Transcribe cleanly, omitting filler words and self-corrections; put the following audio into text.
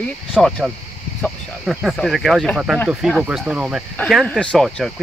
Social. Social. Che oggi fa tanto figo questo nome. Piante social.